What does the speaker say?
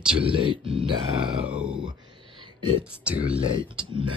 Too late now. It's too late now.